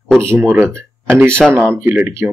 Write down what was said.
और जुमुर्रद अनीसा नाम की लड़कियों।